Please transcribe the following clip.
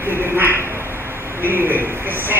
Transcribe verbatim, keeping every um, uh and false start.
Từ trên mạng đi về cái xe.